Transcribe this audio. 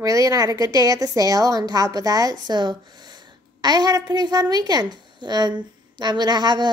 Raelee and I had a good day at the sale on top of that, so I had a pretty fun weekend. I'm going to have a